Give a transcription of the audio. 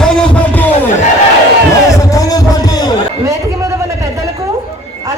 Congress party, YSR Congress party. వేదిక మీద ఉన్న పెద్దలకు.